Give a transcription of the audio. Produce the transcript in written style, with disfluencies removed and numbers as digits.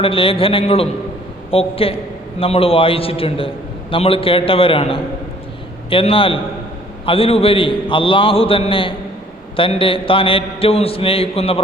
ലേഖനങ്ങളും ഒക്കെ നമ്മൾ വായിച്ചിട്ടുണ്ട്, നമ്മൾ കേട്ടവരാണ്. എന്നാൽ അതിലുപരി അള്ളാഹു തന്നെ താൻ ഏറ്റവും സ്നേഹിക്കുന്ന.